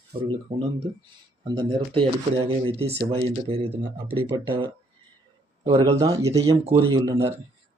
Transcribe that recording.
அவர்களுக்கு உணர்ந்து அந்த நிறத்தை அடிப்படையாக வைத்தே செவ்வாய் என்று பெயர் வைத்தனர். அப்படிப்பட்டவர்கள் தான் இதையும் கூறியுள்ளனர்.